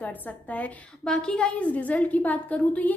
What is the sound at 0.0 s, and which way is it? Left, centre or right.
A woman's voice, left.